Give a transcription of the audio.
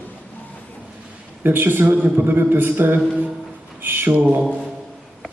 Якщо сьогодні подивитись те, що